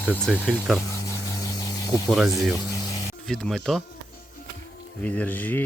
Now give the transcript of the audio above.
Цей фільтр купу разів. Відмито від іржі.